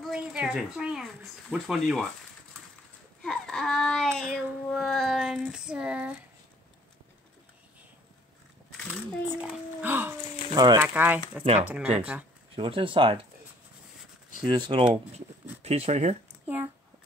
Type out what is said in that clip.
They're crayons. Which one do you want? I want. This guy. All right. That guy. That's Captain America. James, if you look inside, see this little piece right here? Yeah.